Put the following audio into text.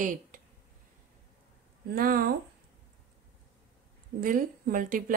8. Now we'll multiply.